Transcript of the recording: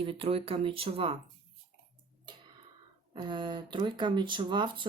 Тройка мечова. Тройка мечова в цьому.